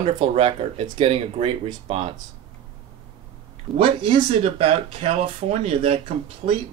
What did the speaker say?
Wonderful record. It's getting a great response. What is it about California that completely